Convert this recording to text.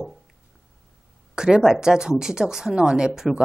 그래봤자 정치적 선언에 불과.